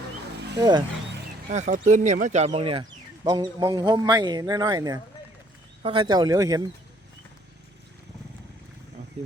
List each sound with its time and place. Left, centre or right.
0.6 s speech: centre
1.1 s music: right
1.9 s speech: right; by 6.6 s centre